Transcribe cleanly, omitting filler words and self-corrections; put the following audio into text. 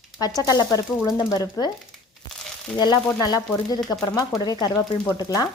பச்சைக்கடலைப்பருப்பு, உளுந்தம்பருப்பு இதெல்லாம் போட்டு நல்லா பொரிஞ்சதுக்கப்புறமா கூடவே கருவேப்பிலும் போட்டுக்கலாம்.